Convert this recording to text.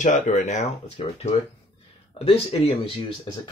Shot right now. Let's get right to it. This idiom is used as a